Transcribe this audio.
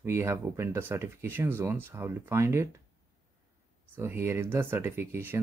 We have opened the certification zones. How to find it? So here is the certification.